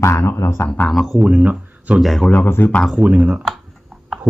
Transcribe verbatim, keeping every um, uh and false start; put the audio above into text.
ปลาเนาะเราสั่งปลามาคู่หนึ่งเนาะส่วนใหญ่คนเราก็ซื้อปลาคู่หนึ่งเนาะ